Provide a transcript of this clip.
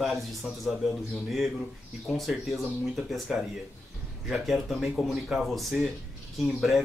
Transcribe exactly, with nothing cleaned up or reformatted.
De Santa Isabel do Rio Negro e com certeza muita pescaria. Já quero também comunicar a você que em breve